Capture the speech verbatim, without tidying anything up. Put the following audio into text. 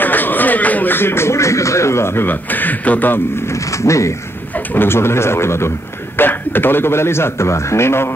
Hyvä, hyvä. Tota, niin. Oliko sulla vielä lisättävää tuohon? Että oliko vielä lisättävää? Niin on.